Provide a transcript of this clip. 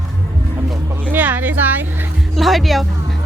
ถนนก็เล็ก เนี่ยดีไซน์100เดียว